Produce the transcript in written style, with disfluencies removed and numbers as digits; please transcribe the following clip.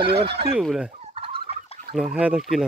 Yoribdi-yu bular. Bular haydab kelamiz.